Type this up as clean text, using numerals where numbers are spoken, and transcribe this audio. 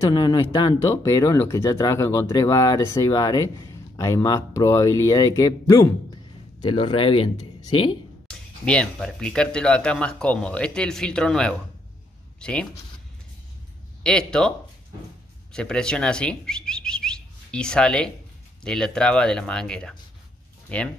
Esto no es tanto, pero en los que ya trabajan con 3 bares, 6 bares, hay más probabilidad de que ¡plum! Te lo reviente, ¿sí? Bien, para explicártelo acá más cómodo. Este es el filtro nuevo, ¿sí? Esto se presiona así y sale de la traba de la manguera. Bien.